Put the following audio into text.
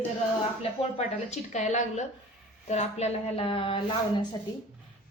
जर आपल्या पोळपाटाला चिटकायला लागलं तर आपल्याला ह्याला लावण्यासाठी.